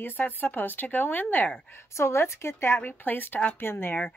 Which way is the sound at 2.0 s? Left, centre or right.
Left.